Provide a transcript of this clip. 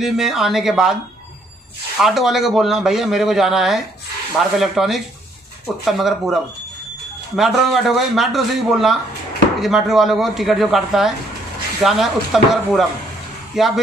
में आने के बाद ऑटो वाले को बोलना भैया मेरे को जाना है भारत इलेक्ट्रॉनिक उत्तम नगर पूरब। मेट्रो में बैठोगे, मेट्रो से भी बोलना कि मेट्रो वालों को टिकट जो काटता है जाना है उत्तम नगर पूरब, या फिर।